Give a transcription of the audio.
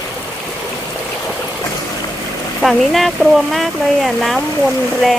ฝั่งนี้น่ากลัวมากเลยอ่ะน้ำวนแรง